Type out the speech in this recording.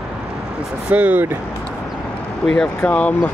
And for food, we have come